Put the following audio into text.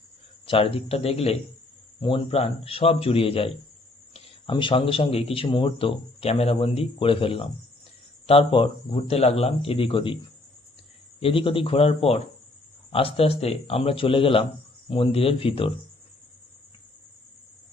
চারিদিকটা দেখলে মন প্রাণ সব জুড়িয়ে যায়। আমি সঙ্গে সঙ্গে কিছু মুহূর্ত ক্যামেরাবন্দি করে ফেললাম। তারপর ঘুরতে লাগলাম এদিক ওদিক। এদিক ওদিক ঘোরার পর আস্তে আস্তে আমরা চলে গেলাম মন্দিরের ভিতর।